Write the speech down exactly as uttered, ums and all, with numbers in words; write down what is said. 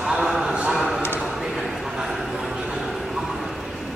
Salam dan salam kita sampaikan kepada junjungan kita Nabi Muhammad.